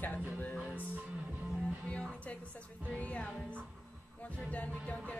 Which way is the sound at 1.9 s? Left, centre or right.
Centre.